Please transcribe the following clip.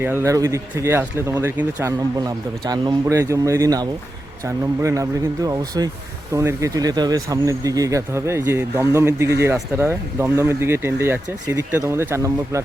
শিয়ালদার ওই দিক থেকে আসলে তোমাদের কিন্তু 4 নম্বর নামতে হবে। 4 নম্বরে তোমরা যদি নামো, 4 নম্বরে নামলে কিন্তু অবশ্যই তোমাদেরকে চলে যেতে হবে, সামনের দিকে যেতে হবে। এই যে দমদমের দিকে যে রাস্তাটা, দমদমের দিকে ট্রেনটা যাচ্ছে, সেদিকটা তোমাদের 4 নম্বর।